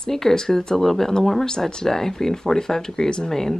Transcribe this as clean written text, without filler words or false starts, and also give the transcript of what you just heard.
Sneakers, because it's a little bit on the warmer side today, being 45 degrees in Maine.